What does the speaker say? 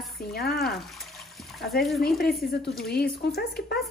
Assim, ah, às vezes nem precisa tudo isso. Confesso que passa.